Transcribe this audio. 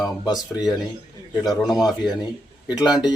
Bus free అని, ఇట్లా రుణమాఫీ అని, ఇట్లాంటి.